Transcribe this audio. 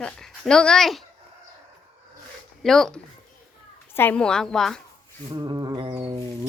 ลุงเอ้ย ลุง ใส่หมวกบ่?